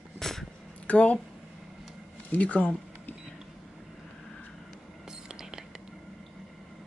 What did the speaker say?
Girl, you go.